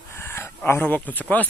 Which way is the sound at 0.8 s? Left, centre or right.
Left.